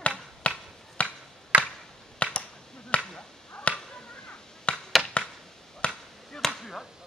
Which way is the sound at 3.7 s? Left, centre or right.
Left.